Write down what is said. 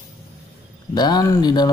Dan di dalam